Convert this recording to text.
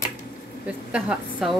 With the hot sauce.